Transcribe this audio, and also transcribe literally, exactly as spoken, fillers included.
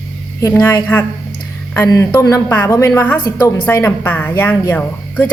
เฮ็ดง่ายคัก อันต้มน้ำปลาบ่แม่นว่าเฮาสิต้มใส่น้ำปลาอย่างเดียวคือ